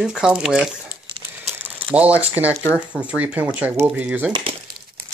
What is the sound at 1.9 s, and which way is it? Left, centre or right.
Speech, centre.